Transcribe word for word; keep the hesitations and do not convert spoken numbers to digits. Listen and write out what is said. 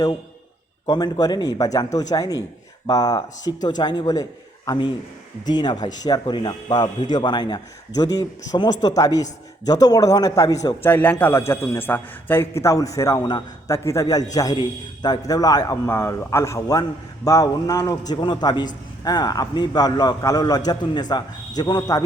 কেউ কমেন্ট করেনি বা জানতেও চায়নি বা শিখতেও চায়নি বলে আমি দিই না ভাই, শেয়ার করি না বা ভিডিও বানাই না। যদি সমস্ত তাবিজ, যত বড় ধরনের তাবিজ হোক, চাই ল্যাংটা লজ্জাতুন্নেসা, চাই কিতাবুল ফেরাউনা, তা কিতাবি আল জাহরি, তা কিতাবুল আল হাওয়ান বা অন্যান্য যে কোনো তাবিজ, হ্যাঁ, আপনি বা কালো লজ্জাতুন্নেসা, যে কোনো তাবিজ।